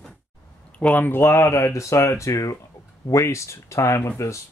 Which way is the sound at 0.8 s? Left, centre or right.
Left.